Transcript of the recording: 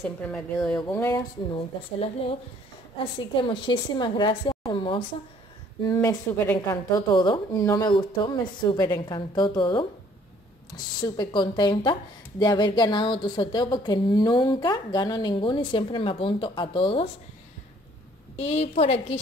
Siempre me quedo yo con ellas, nunca se las leo. Así que muchísimas gracias, hermosa. Me súper encantó todo. No me gustó, me súper encantó todo. Súper contenta de haber ganado tu sorteo porque nunca gano ninguno y siempre me apunto a todos. Y por aquí